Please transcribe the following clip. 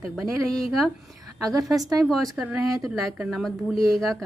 तक बने रहिएगा। अगर first time watch कर रहे हैं तो लाइक करना मत भूलिएगा।